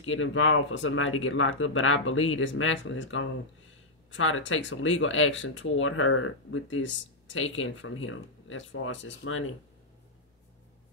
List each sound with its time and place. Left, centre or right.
0.0 s speech: left